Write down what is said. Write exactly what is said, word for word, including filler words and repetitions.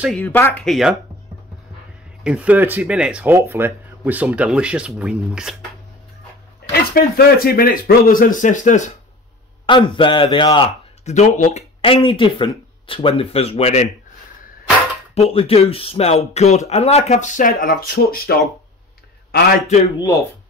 See you back here in thirty minutes, hopefully, with some delicious wings. It's been thirty minutes, brothers and sisters, and there they are. They don't look any different to when they first went in, but they do smell good. And like I've said and I've touched on, I do love